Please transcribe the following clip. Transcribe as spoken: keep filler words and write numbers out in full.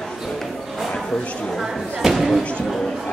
My first year, first year.